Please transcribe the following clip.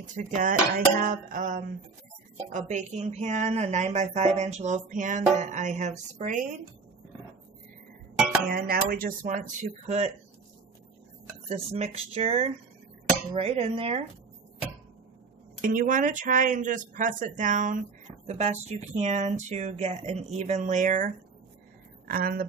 To get, I have a baking pan, a 9 by 5 inch loaf pan that I have sprayed. And now we just want to put this mixture right in there. And you want to try and just press it down the best you can to get an even layer on the